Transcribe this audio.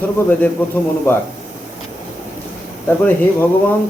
অথর্ববেদের প্রথম অনুবাদ। তারপরে হে ভগবান,